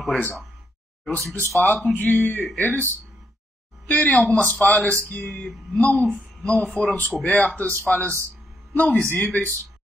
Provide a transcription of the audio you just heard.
Por exemplo. Pelo simples fato de eles terem algumas falhas que não foram descobertas, falhas não visíveis.